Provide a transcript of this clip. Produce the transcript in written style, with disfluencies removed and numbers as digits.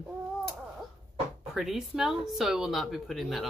pretty smell, so I will not be putting that